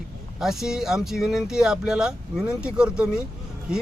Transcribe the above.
अशी आमची विनंती आहे. आपल्याला विनंती करतो मी. ही.